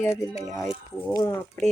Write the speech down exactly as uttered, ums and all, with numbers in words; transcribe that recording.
இல்லையா இப்போது? அப்படியே.